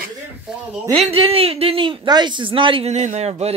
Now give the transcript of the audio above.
Didn't even, the ice is not even in there, but.